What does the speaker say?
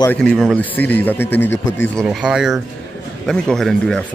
I can even really see these. I think they need to put these a little higher. Let me go ahead and do that for